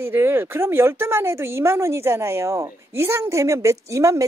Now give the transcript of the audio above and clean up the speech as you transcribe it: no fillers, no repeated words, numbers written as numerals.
그러면 12만 해도 2만 원이잖아요. 네. 이상 되면 2만 몇.